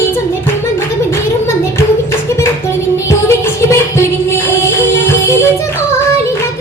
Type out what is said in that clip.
ചൊന്നേ പൂമൻ മുഖമുന്നേറും വന്നേ പൂവിക്കിഷ്ക പെരുത്തൊളിവിന്നേ. പൂവിക്കിഷ്ക പെരുത്തൊളിവിന്നേ. ജമാലിലക.